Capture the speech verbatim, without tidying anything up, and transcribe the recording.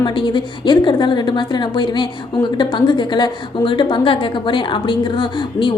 மாட்டேங்குது. எதுக்கு எடுத்தாலும் ரெண்டு மாதத்துல நான் போயிடுவேன், உங்ககிட்ட பங்கு கேட்கல, உங்ககிட்ட பங்கா கேட்க போகிறேன் அப்படிங்கிறதும் நீ.